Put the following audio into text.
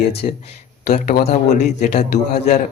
দিয়েছে। তো একটা কথা বলি, যেটা 2000।